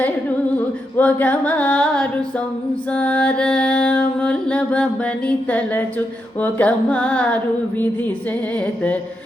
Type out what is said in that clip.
ఒకమారు సంసారముల్లభమని తలచు ఒకమారు విధి చేత.